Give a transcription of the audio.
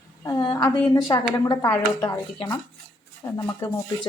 അതിൽ നിന്ന് ശകലം കൂടെ താഴോട്ടായിരിക്കണം നമുക്ക് മൂപ്പിച്ച്.